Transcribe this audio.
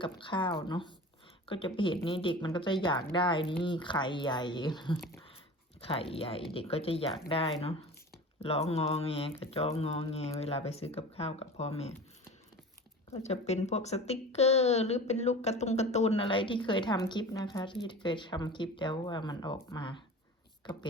กับข้าวเนาะ ก็จะไปเห็นนี่เด็กมันก็จะอยากได้นี่ไข่ใหญ่ ไข่ใหญ่ เด็กก็จะอยากได้เนาะ ร้องงอแงกระจองงอแง เวลาไปซื้อกับข้าวกับพ่อแม่ ก็จะเป็นพวกสติกเกอร์ หรือเป็นลูกการ์ตูนอะไรที่เคยทำคลิปนะคะ ที่เคยทำคลิปแล้วว่ามันออกมา ก็เป็น